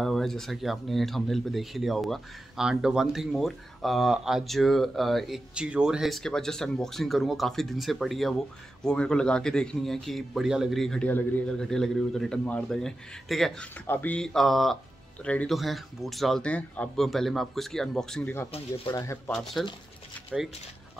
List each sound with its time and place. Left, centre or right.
0.0 s speech: centre